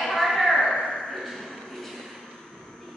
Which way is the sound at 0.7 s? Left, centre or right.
Centre.